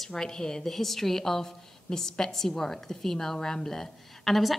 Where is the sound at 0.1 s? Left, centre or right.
Centre.